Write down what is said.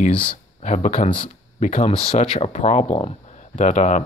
Have become such a problem that